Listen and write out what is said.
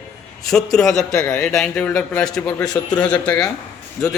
70,000 টাকা। এই ডাইনিং টেবিলটার প্রাইসটি পড়বে 70,000 টাকা। যদি